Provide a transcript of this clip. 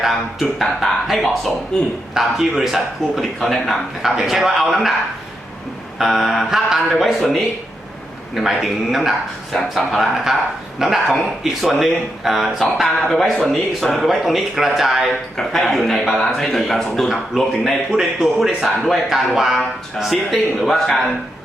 ตามจุดต่างๆ ให้เหมาะสม อืม ตามที่บริษัทผู้ผลิตเขาแนะนำนะครับ อย่างเช่นว่าเอาน้ำหนัก5ตันไปไว้ส่วนนี้หมายถึงน้ำหนักสัมภาระนะครับ น้ำหนักของอีกส่วนหนึ่ง2ตันเอาไปไว้ส่วนนี้อีกส่วนหนึ่งไปไว้ตรงนี้กระจาย กระจาย ให้อยู่ใน balance ให้ดี ให้เกิดการสมดุล นะครับรวมถึงในผู้โดยตัวผู้โดยสารด้วยการวาง ใช่ seating หรือว่าการ